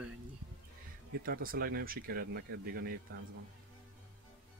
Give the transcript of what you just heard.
Ennyi. Mit tartasz a legnagyobb sikerednek eddig a néptáncban?